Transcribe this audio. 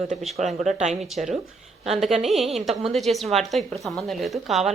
తెప్పించుకోవడానికి కూడా టైం ఇచ్చారు. అందుకని ఇంతకుముందు చేసిన వాటితో ఇప్పుడు సంబంధం లేదు. కావాలి.